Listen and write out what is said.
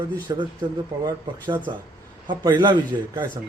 शरदचंद्र पवार पक्षाचा हा पहिला विजय, काय सांगा?